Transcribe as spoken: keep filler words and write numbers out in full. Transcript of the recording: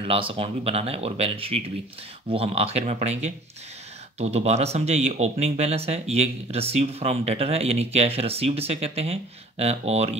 Loss account भी बनाना है और बैलेंस शीट भी, वो हम आखिर में पढ़ेंगे। तो दोबारा समझें, ये ओपनिंग बैलेंस है, ये received from debtor है, यानी कैश रिसीव्ड से कहते हैं, और।